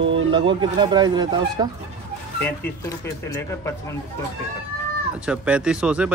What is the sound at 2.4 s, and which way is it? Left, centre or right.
Speech, centre.